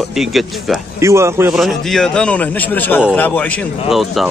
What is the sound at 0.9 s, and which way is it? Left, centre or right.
Speech, centre.